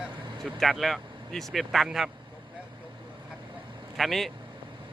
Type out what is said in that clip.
สุดจัดแล้ว 21 ตันครับ จบแล้วจบคันนี้ คันนี้